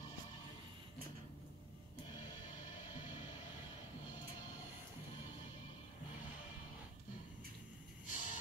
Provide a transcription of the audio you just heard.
(no speech)